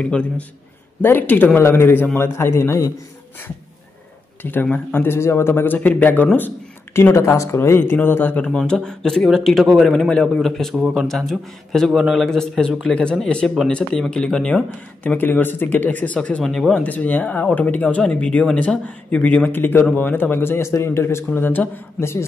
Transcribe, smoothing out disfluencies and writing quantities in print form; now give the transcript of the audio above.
गरिदिनुहोस्। डाइरेक्ट टिकटकमा लाग्ने रहेछ, मलाई त थाहै थिएन है टिकटकमा। अनि त्यसपछि अब तपाईँको चाहिँ फेरि ब्याक गर्नुहोस्, तिनवटा टास्कहरू है, तिनवटा टास्क गर्नु पाउनुहुन्छ। जस्तो कि एउटा टिकटकको गऱ्यो भने मैले अब एउटा फेसबुकको गर्न चाहन्छु। फेसबुक गर्नको लागि जस्तो फेसबुक लेखेको छ नि एसेप्ट भन्ने छ, त्यहीमा क्लिक गर्ने हो। त्यहीमा क्लिक गरेपछि चाहिँ get access success भन्ने भयो। अनि त्यसपछि यहाँ अटोमेटिक आउँछ। अनि भिडियो भन्ने छ, यो भिडियोमा क्लिक गर्नुभयो भने तपाईँको चाहिँ यसरी इन्टरफेस खुल्न जान्छ। अनि त्यसपछि।